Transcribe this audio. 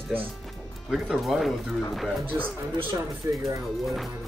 Done. Look at the rhino dude in the back. I'm just trying to figure out what am I